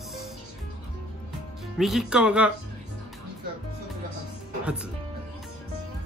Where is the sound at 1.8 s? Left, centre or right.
Centre.